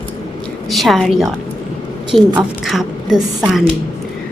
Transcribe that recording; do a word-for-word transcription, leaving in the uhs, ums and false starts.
Chariot, King of Cup, The Sun.